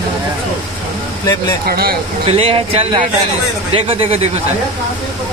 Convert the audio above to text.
Play play play है, चल रहा है। देखो देखो देखो सर।